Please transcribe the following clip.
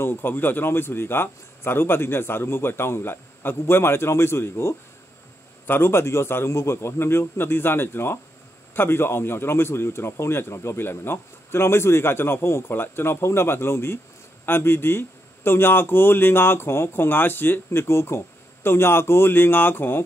ကိုခေါ်ပြီးတော့ကျွန်တော်မိတ်ဆွေတွေကဇာတို့ပတ်တီနဲ့ဇာတို့မိုးကွက်တောင်းယူလိုက်။အခုပွဲမှာလည်းကျွန်တော်မိတ်ဆွေတွေကိုဇာတို့ပတ်တီရောဇာတို့မိုးကွက်ကောနှစ်မျိုးနှစ်သီးစားနဲ့ကျွန်တော်ထပ်ပြီးတော့အောင်မြင်အောင်ကျွန်တော်မိတ်ဆွေတွေကိုကျွန်တော်ဖုန်းနဲ့ကျွန်တော်ပြောပြလိုက်မယ်နော်။ကျွန်တော်မိတ်ဆွေတွေကကျွန်တော်ဖုန်းကိုခေါ်လိုက်။ကျွန်တော်ဖုန်းနံပါတ်နှလုံးသည် MPT 3945ခွန်958 29ခွန်3945ခွန်။